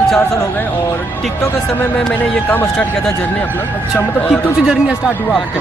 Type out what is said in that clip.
4 साल हो गए और टिकटॉक के समय में मैंने ये काम स्टार्ट किया था, जर्नी अपना। अच्छा, मतलब टिकटॉक से जर्नी स्टार्ट हुआ आपका?